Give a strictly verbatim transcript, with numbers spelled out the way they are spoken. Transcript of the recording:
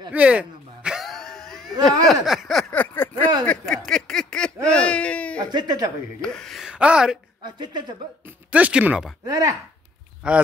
Ve. Ari. Tişki min oba. Nere?